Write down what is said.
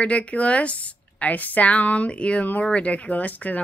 Ridiculous. I sound even more ridiculous because